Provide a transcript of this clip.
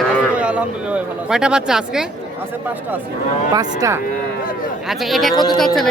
আলহামদুলিল্লাহ ভাই, ভালো। কয়টা বাচ্চা আজকে? আছে পাঁচটা আছে। পাঁচটা। আচ্ছা, এটা কত চাচ্ছেন?